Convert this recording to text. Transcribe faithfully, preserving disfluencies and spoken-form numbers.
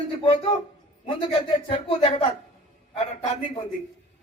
నుంచి పోతూ ముందుకెళ్తే చెరుకు దిగట అక్కడ టర్నింగ్ ఉంది.